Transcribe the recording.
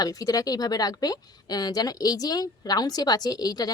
ফিতেটাকে এইভাবে রাখবে যেন এই যে রাউন্ড শেপ আছে এইটা যেন।